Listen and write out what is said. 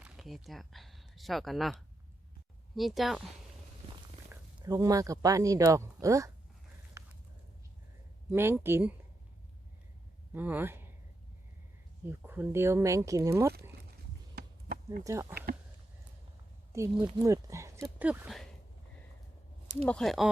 โอเคเจ้า เซาะกั๋นเนาะ นี่เจ้า ลงมากับปะนี่ดอก เออ แมงกิ๋น อ๋อ อยู่คนเดียวแมงกิ๋นให้หมด นี่เจ้า ตี้มืดๆ ทึบๆ มันบ่ค่อยอ